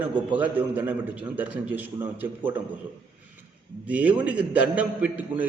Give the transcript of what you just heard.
గొప్పగా దేవుని దండం పెట్టొచ్చాను, దర్శనం చేసుకున్నాం చెప్పుకోవటం కోసం. దేవునికి దండం పెట్టుకునే.